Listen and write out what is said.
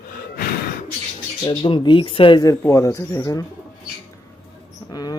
একদম বিগ সাইজের পর আছে দেখেন।